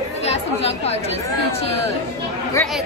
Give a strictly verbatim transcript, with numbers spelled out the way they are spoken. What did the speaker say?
We got some junk called Just Peachy. We're at